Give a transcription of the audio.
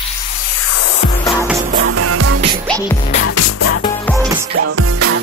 Disco.